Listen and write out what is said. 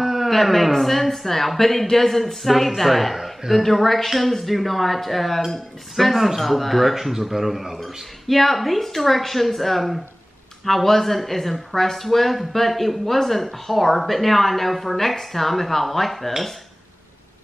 That makes sense now, but it doesn't say that. That, yeah. The directions do not specify that. Sometimes directions are better than others. Yeah, these directions I wasn't as impressed with, but it wasn't hard. But now I know for next time if I like this.